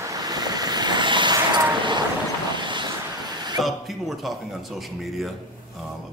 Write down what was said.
People were talking on social media.